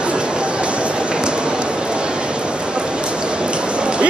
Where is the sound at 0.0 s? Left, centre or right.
Right.